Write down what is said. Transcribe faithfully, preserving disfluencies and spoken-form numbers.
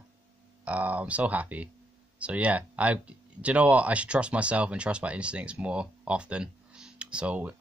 Uh, I'm so happy. So yeah, I do you know what? I should trust myself and trust my instincts more often. So.